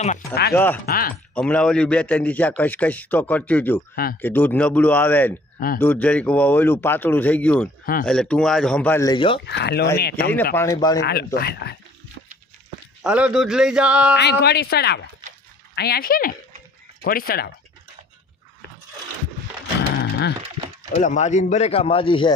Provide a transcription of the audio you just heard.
જો. હા. હમણાં ઓલી 2-3 દિવસ કશ કશ તો કરતી હતું કે દૂધ નબળું આવે ને દૂધ જરીક ઓલું પાતળું થઈ ગયું, એટલે તું આજ સંભાળ લેજો. હાલો ને. ને પાણી બાણી. હાલો, દૂધ લઈ જા. અહીં ઘોડી ચડાવો, અહીં આવશે ને ઘોડી ચડાવો. ઓલા માજીને બરેકા માજી છે.